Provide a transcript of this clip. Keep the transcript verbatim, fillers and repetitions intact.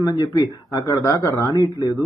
అని చెప్పి అక్కడ దాకా రానియట్లేదు.